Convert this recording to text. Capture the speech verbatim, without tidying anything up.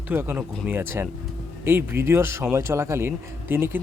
এখনও ঘুমিয়েছেন। এই ভিডিওর সময় চলাকালীন তিনি কিন্তু।